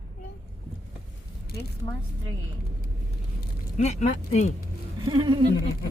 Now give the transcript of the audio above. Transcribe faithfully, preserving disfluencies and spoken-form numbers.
Christmas tree. Nge, ma, eh.